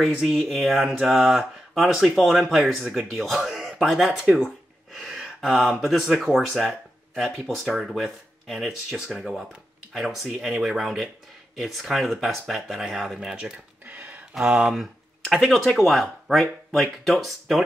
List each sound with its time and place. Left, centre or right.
0.0 s speech: centre
4.9 s gasp: centre
5.4 s speech: centre
13.8 s a sound: right
14.3 s speech: centre